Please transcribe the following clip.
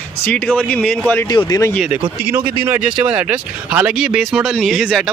Seat cover की main quality होती है ना, ये देखो तीनों के तीनों एडजस्टेबल हेडरेस्ट। हालांकि ये बेस मॉडल नहीं है, ये जेटा।